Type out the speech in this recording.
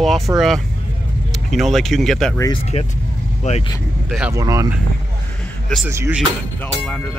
Offer a, you know, like you can get that raised kit, like they have one on. This is usually the Outlander.